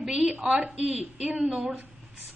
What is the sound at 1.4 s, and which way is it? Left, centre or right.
Speech, centre.